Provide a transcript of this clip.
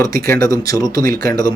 പ്രവർത്തിക്കേണ്ടതും ചെറുത്തു നിൽക്കേണ്ടതും.